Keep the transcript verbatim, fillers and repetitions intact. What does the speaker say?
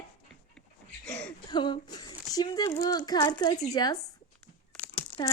Tamam. Şimdi bu kartı açacağız.